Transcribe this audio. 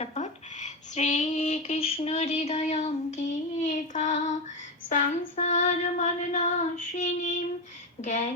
পাঠ। শ্রীকৃষ্ণ হৃদয়ং গীতা সংসার মলনাশিনীম।